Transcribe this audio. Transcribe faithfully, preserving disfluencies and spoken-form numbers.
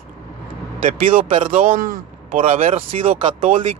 Te pido perdón por haber sido católico.